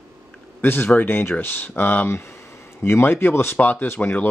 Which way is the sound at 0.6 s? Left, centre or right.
Left.